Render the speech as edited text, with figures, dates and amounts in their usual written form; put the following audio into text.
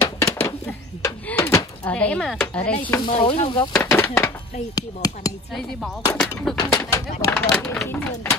Ở đây mà. Ở đây chín thối luôn gốc. Đây thì bỏ quả này. Đây thì bỏ quả nào cũng được. Đây bỏ quả kia chín hơn.